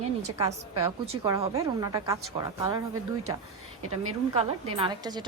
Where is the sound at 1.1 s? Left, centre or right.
Centre.